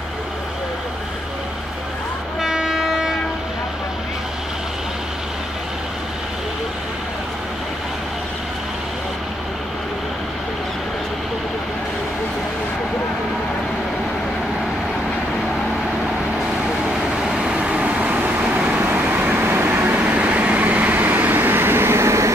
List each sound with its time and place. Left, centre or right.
2.4 s train: centre
17.2 s vehicle: centre; by 19.9 s right
19.9 s vehicle: centre; by 22.3 s right